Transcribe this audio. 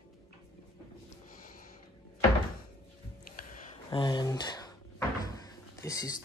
And this is